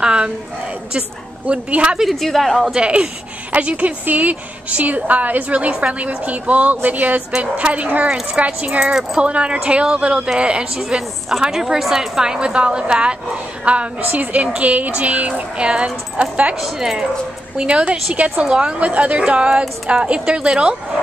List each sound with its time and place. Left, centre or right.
0.0 s a sound: centre
0.9 s speech: right
2.0 s a woman's voice: centre
2.7 s a woman's voice: right
8.8 s a woman's voice: centre
9.2 s a woman's voice: right
16.6 s a woman's voice: centre
17.6 s speech: right